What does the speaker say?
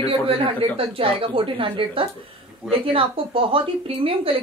1200 तक जाएगा, 1400 तक। लेकिन आपको बहुत ही प्रीमियम।